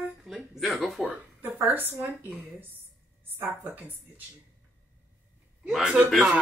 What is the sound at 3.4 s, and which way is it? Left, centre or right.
Speech, right.